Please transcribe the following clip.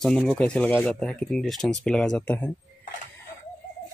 चंदन को कैसे लगाया जाता है, कितनी डिस्टेंस पे लगाया जाता है।